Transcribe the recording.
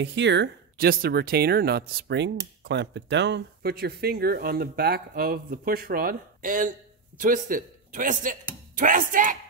Here, just the retainer, not the spring. Clamp it down. Put your finger on the back of the push rod and twist it. Twist it. Twist it!